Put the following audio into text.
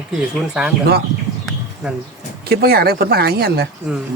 ที่03ก็ เนาะ นั่น คิดว่าอยากได้เพิ่นมาหาเฮียนไหม อืม